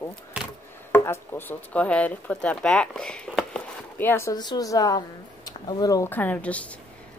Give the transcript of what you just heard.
Cool. That's cool. So let's go ahead and put that back. But yeah, so this was a little kind of just